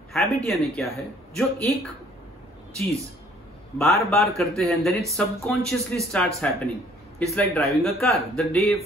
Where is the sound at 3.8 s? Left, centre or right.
Centre.